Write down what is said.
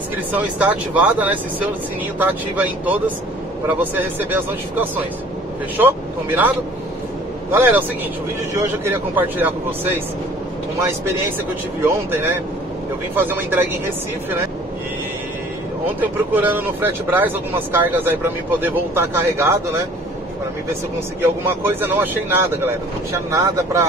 Inscrição está ativada, né? Se seu sininho está ativo aí em todas, para você receber as notificações. Fechou? Combinado? Galera, é o seguinte, o vídeo de hoje eu queria compartilhar com vocês uma experiência que eu tive ontem, né? Eu vim fazer uma entrega em Recife, né? E ontem procurando no Fretebras algumas cargas aí para mim poder voltar carregado, né? Para mim ver se eu conseguia alguma coisa, não achei nada, galera. Não tinha nada para